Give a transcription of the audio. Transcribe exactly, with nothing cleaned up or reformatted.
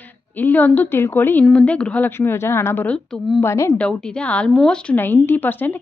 ಇಲ್ಲಿ ಒಂದು ತಿಳ್ಕೊಳ್ಳಿ, ಇನ್ನು ಮುಂದೆ ಗೃಹಲಕ್ಷ್ಮಿ ಯೋಜನೆ ಹಣ ಬರೋದು ತುಂಬಾ ಡೌಟ್ ಇದೆ. Almost ninety percent.